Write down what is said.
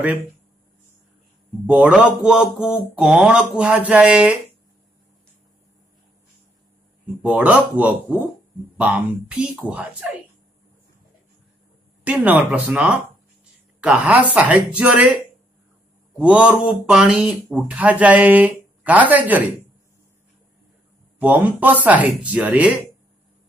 ବଡ଼ କୂଅକୁ କଣ କୁହାଯାଏ? ବଡ଼ କୂଅକୁ ବାମ୍ଫି କୁହାଯାଏ। 3 ନମ୍ବର ପ୍ରଶ୍ନ, କାହା ସାହାଯ୍ୟରେ କୂଅରୁ ପାଣି ଉଠାଯାଏ? କାହା ସାହାଯ୍ୟରେ? ପମ୍ପ ସାହାଯ୍ୟରେ।